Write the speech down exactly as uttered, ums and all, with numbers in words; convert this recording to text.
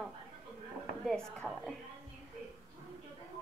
This color.